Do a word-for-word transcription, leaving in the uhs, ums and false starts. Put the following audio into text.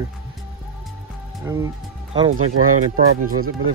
And I don't think we'll have any problems with it, but if